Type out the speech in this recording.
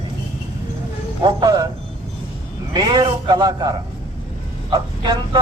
ಒಬ್ಬ ಮೇರು ಕಲಾಕಾರ, ಅತ್ಯಂತ.